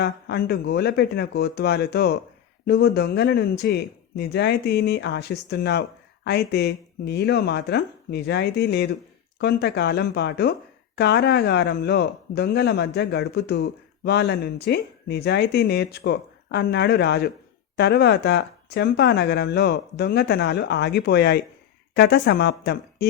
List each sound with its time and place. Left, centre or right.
0.0 s speech: left